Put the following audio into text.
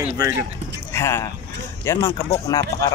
Very good. Ha. Yan mga kabok, napaka.